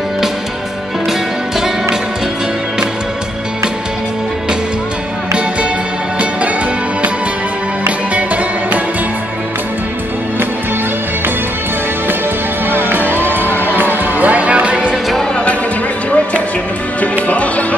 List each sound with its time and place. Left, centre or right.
12.6 s music: right
17.3 s music: left